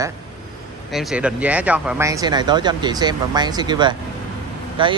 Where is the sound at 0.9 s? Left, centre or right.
Centre.